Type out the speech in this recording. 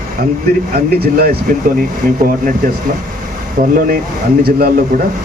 అన్ని జిల్లా ఎస్పీలతోని మేము కోఆర్డినేట్ చేస్తున్నాం. త్వరలోనే అన్ని జిల్లాల్లో కూడా.